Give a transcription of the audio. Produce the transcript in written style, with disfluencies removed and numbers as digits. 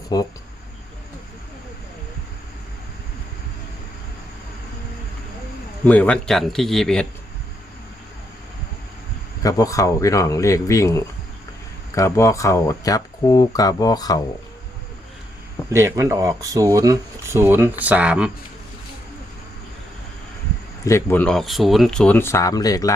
6 มื้อวันจันทร์ที่ 21 กะบ่เข้าพี่น้อง เลขวิ่งกะบ่เข้า จับคู่กะบ่เข้า เลขมันออก 003 เลขบนออก 003 เลขล่าง